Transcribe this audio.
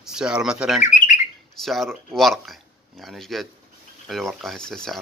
سعر مثلا سعر ورقة، يعني ايش قد الورقة هسه سعر.